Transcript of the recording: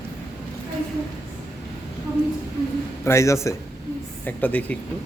Price আছে? একটা দেখি একটু।